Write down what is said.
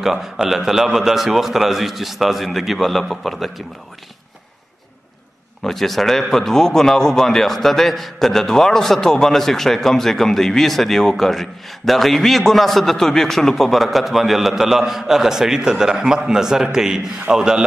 کا، الله تعالی به داسې وخت راځي چې ستا زندگی به الله په پرده کې مراولي. نو چې سړی په دوو ګناهو باندې اخته دی، که د دواړو څخه توبه نه سي کښی، کم سه کم د یوې څخه دې وکاږي. د هغه یوې ګناه څخه د توبې کښلو په برکت باندې الله تعالی هغه سړي ته د رحمت نظر کوي او د الله.